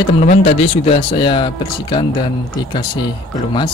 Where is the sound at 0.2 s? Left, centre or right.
Centre.